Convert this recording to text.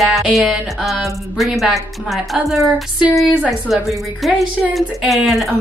And bringing back my other series like celebrity recreations and